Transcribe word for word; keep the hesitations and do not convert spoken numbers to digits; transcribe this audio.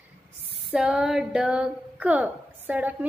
सडक, सडक.